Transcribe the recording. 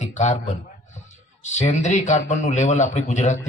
Carbon, સેન્દ્રિય કાર્બનનું level આપણી ગુજરાતની.